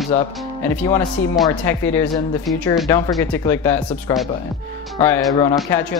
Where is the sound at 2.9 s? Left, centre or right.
Centre.